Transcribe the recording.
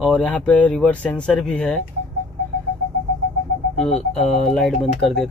और यहाँ पे रिवर्स सेंसर भी है। लाइट बंद कर देते।